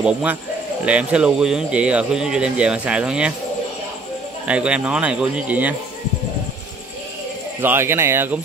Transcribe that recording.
Bụng á là em sẽ lưu cô chú anh chị, rồi cô chú anh chị đem về mà xài thôi nha. Đây của em nó này cô chú anh chị nha. Rồi cái này cũng.